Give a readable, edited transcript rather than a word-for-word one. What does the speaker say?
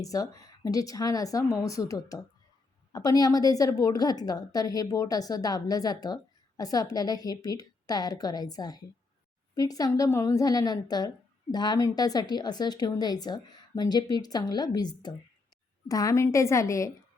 म्हणजे छान असं मऊसूत होतं. आपण यामध्ये जर बोट घातलं तर हे बोट असं दाबलं जातं. असं आपल्याला हे पीठ तयार करायचं आहे. पीठ चांगलं मळून झाल्यानंतर 10 मिनटासाठी असंच ठेवून द्यायचं, म्हणजे पीठ चांगलं भिजतं. 10 मिनटे झाले.